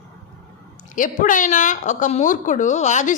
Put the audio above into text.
ఎప్పుడైనా ఒక మూర్ఖుడు.